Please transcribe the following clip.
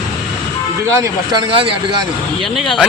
ఇటు కానీ bus stand కానీ అటు కానీ. ఇవన్నీ కదా.